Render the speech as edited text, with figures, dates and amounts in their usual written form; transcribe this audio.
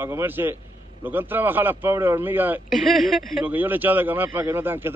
Comerse lo que han trabajado las pobres hormigas y lo que yo le he echado de comer para que no tengan que